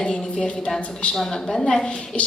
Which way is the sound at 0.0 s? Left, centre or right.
Left.